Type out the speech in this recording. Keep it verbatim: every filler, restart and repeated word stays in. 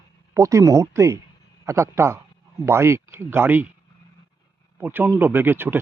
প্রতি মুহূর্তে এক একটা বাইক, গাড়ি প্রচণ্ড বেগে ছুটে।